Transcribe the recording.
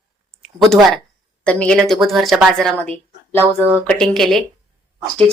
बुधवार. तर मी गेले होते बुधवारच्या बाजारामध्ये, ब्लाऊज कटिंग केले, स्टिच.